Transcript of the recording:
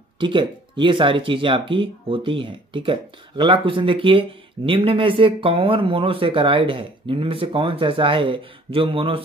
ठीक है, ये सारी चीजें आपकी होती हैं। ठीक है, अगला क्वेश्चन देखिए, निम्न में से कौन मोनोसेकेराइड है? निम्न में से कौन सा ऐसा है जो